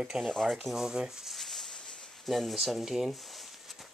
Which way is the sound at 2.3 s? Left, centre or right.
Centre.